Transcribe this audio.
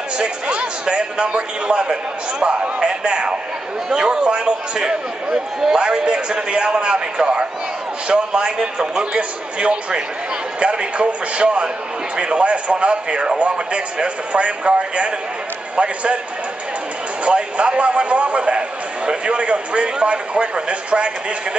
60s and stay in the number 11 spot. And now, your final two. Larry Dixon in the Allen Abbey car, Sean Langdon for Lucas Fuel Treatment. Got to be cool for Sean to be the last one up here along with Dixon. There's the frame car again. And like I said, Clay, not a lot went wrong with that. But if you want to go 385 and quicker in this track in these conditions,